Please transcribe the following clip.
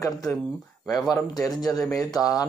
இருக்கிறதும் விவரம் தெரிஞ்சதுமே தான்.